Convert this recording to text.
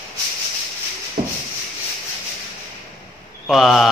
Wah.